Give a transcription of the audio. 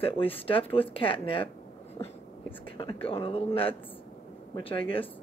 That we stuffed with catnip. He's kind of going a little nuts, which I guess